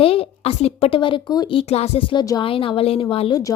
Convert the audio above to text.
అసలు ఇప్పటి వరకు ఈ క్లాసెస్లో జాయిన్ అవ్వలేని వాళ్ళు.